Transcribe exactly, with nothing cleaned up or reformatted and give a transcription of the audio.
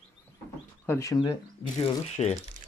Hadi şimdi gidiyoruz şeye.